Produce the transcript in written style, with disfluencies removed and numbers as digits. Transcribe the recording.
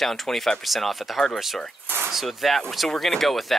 Down 25% off at the hardware store. So we're gonna go with that.